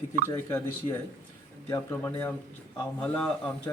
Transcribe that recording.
कार्तिकेच्या एकादशी आहे, त्याप्रमाणे आम्हाला आमच्या.